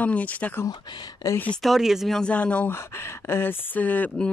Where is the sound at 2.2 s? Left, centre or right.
Left.